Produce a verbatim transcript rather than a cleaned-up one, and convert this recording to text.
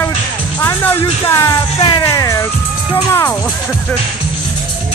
I know you tired, fat ass. Come on.